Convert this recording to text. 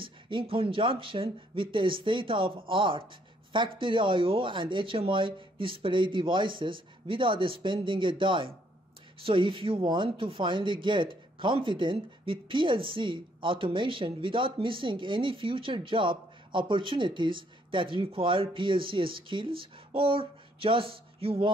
In conjunction with the state-of-art Factory I/O and HMI display devices without spending a dime. So if you want to finally get confident with PLC automation without missing any future job opportunities that require PLC skills, or just you want